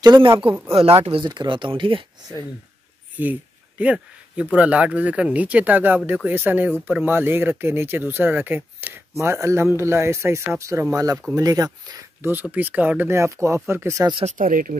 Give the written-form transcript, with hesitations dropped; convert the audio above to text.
चलो मैं आपको लाट विजिट करवाता हूँ, ठीक है। सही। ये ठीक है ना, ये पूरा लाट विजिट कर नीचे तक आप देखो, ऐसा नहीं ऊपर माल एक रखे नीचे दूसरा रखे, माल अल्हम्दुलिल्लाह ऐसा ही साफ सुथरा माल आपको मिलेगा। 200 पीस का ऑर्डर है, आपको ऑफर के साथ सस्ता रेट।